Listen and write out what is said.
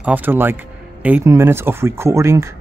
After like 8 minutes of recording,